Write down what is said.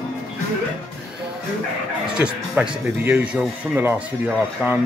It's just basically the usual from the last video I've done.